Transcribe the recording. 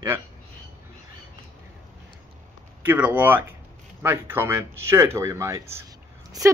Yeah. Give it a like, make a comment, share it to all your mates.